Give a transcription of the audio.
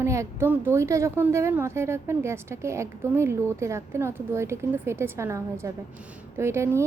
মানে একদম দইটা যখন দেবেন মাথায় রাখবেন গ্যাসটাকে একদমই লোতে রাখতে, নয়তো দইটা কিন্তু ফেটে ছানা হয়ে যাবে। তো এটা নিয়ে।